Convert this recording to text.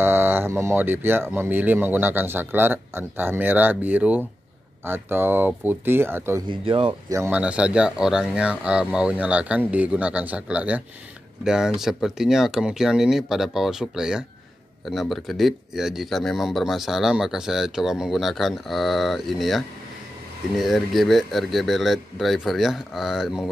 Memodif ya, memilih menggunakan saklar entah merah, biru, atau putih atau hijau, yang mana saja orangnya mau nyalakan digunakan saklar ya. Dan sepertinya kemungkinan ini pada power supply ya, karena berkedip ya. Jika memang bermasalah maka saya coba menggunakan ini ya. Ini RGB LED driver ya.